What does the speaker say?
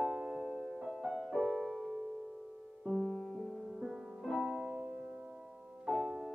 (no speech)